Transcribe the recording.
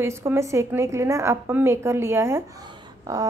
इसको मैं सेकने के लिए ना अप्पम मेकर लिया है।